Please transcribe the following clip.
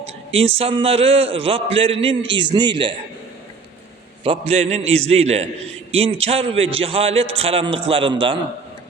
İnsanları Rablerinin izniyle inkar ve cehalet karanlıklarından.